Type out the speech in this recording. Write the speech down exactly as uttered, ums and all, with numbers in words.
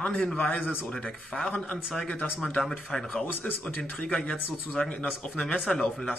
Warnhinweises oder der Gefahrenanzeige, dass man damit fein raus ist und den Träger jetzt sozusagen in das offene Messer laufen lassen.